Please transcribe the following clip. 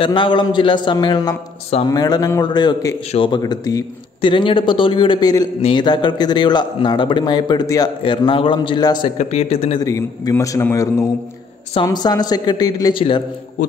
എറണാകുളം ജില്ലാ സമ്മേളനം സമ്മേളനങ്ങളുടെയൊക്കെ ശോഭ കെടുത്തി. തിരഞ്ഞെടുപ്പ് തോൽവിയുടെ പേരിൽ നേതാക്കൾക്കെതിരെയുള്ള നടപടി മയപ്പെടുത്തിയ എറണാകുളം ജില്ലാ സെക്രട്ടേറിയറ്റിനെതിരെയും വിമർശനമുയർന്നു. സംസ്ഥാന സെക്രട്ടേറിയറ്റിലെ ചിലർ